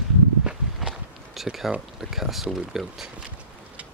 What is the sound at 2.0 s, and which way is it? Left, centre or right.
Speech, centre.